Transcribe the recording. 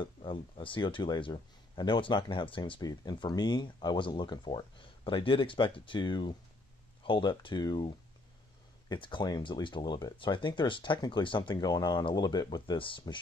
a CO2 laser. I know it's not going to have the same speed. And for me, I wasn't looking for it. But I did expect it to hold up to its claims at least a little bit. So I think there's technically something going on a little bit with this